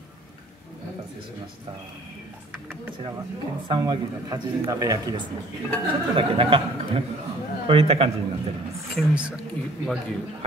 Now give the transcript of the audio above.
お待たせしました。こちらは県産和牛のタジン鍋焼きですね。ちょっとだけ中、こういった感じになっております。県産和牛。